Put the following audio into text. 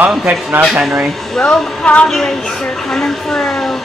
I'm catching up, Henry. Rogue Podracer coming through.